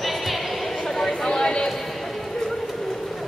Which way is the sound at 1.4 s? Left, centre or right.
Left.